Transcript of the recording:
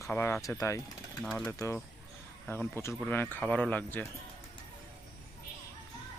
খাবার আছে তাই, না হলে তো এখন প্রচুর পরিমাণে খাবারও লাগছে।